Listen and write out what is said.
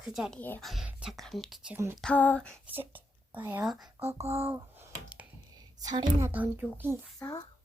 그 자리예요. 자, 그럼 지금부터 시작할까요? 고고. 서린아, 넌 여기 있어?